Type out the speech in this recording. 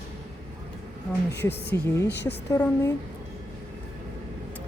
А ну що з цієї ще сторони?